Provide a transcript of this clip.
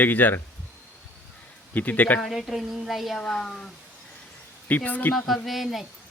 विचार किती ते का तुझ्याकडे ट्रेनिंगला यावा. टिप्स. तेवढं माका वेळ नाही.